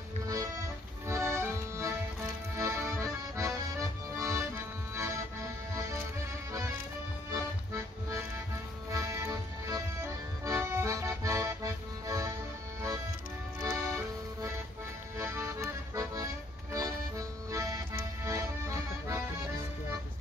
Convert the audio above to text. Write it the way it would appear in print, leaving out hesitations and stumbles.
(no speech)